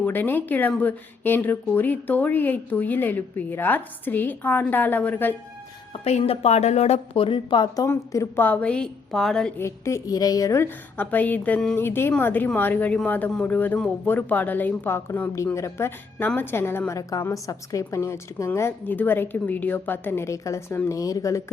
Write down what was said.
உடனே கிளம்பு என்று கூறி தோழியை துயில் எழுப்புகிறார் ஸ்ரீ ஆண்டாள் அவர்கள். அப்போ இந்த பாடலோட பொருள் பார்த்தோம். திருப்பாவை பாடல் 8 இறையருள். அப்போ இதே மாதிரி மார்கழி மாதம் முழுவதும் ஒவ்வொரு பாடலையும் பார்க்கணும் அப்படிங்கிறப்ப நம்ம சேனலை மறக்காமல் சப்ஸ்கிரைப் பண்ணி வச்சுருக்கோங்க. இதுவரைக்கும் வீடியோ பார்த்த நிறை கலசம் நேயர்களுக்கு.